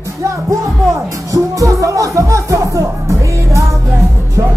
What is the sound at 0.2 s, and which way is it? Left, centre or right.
Speech, right.